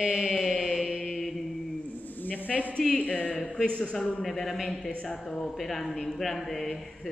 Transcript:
In effetti questo salone veramente è stato per anni un grande